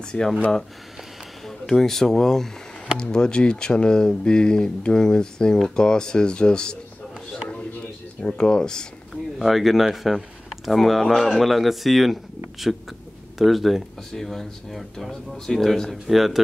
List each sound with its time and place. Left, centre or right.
0.0 s speech: centre
1.4 s speech: centre
8.2 s speech: centre
9.1 s speech: centre
13.4 s speech: centre